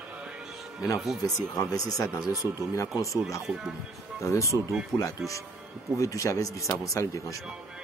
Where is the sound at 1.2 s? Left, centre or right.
Left.